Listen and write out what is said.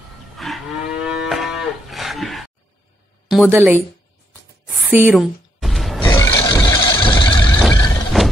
முதலை சீரும்.